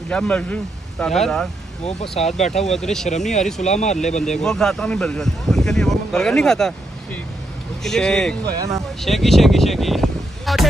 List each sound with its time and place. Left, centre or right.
0.1 s speech: centre
1.9 s speech: left
2.5 s speech: centre
3.1 s speech: left
4.4 s speech: centre
7.8 s speech: centre
8.5 s speech: centre
9.0 s a sound: centre